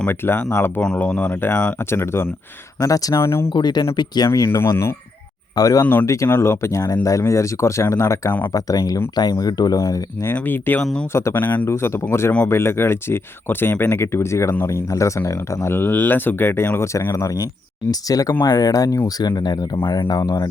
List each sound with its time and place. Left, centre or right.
0.1 s speech: left
0.9 s speech: centre
2.8 s speech: left
3.2 s speech: left
3.5 s speech: left
4.4 s speech: left
5.5 s speech: left
5.8 s speech: left
10.2 s speech: left
11.1 s speech: left
11.3 s speech: left
18.3 s speech: left
19.7 s speech: left